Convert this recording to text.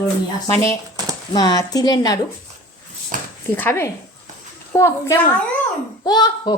মানে তিলের নাড়ু কি খাবে? ও কেমন? ও।